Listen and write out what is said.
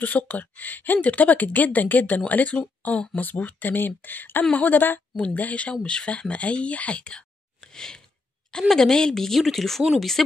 سكر. هند ارتبكت جدا جدا وقالت له آه مظبوط تمام. اما هدى بقى مندهشه ومش فاهمه اي حاجة. اما جمال بيجيله تليفون وبيسيب.